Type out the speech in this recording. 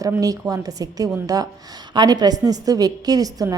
నీకు అంత శక్తి ఉందా అని ప్రశ్నిస్తూ వెక్కిరిస్తున్నాడు.